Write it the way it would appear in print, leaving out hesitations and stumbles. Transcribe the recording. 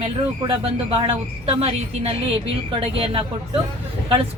ಎಲ್ಲರೂ ಕೂಡ ಬಂದು ಬಹಳ ಉತ್ತಮ ರೀತಿಯಲ್ಲಿ ಬೀಳ್ಕೊಡುಗೆಯನ್ನು ಕೊಟ್ಟು.